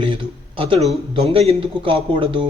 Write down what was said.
లేదు. అతడు దొంగ ఎందుకు కాకూడదు?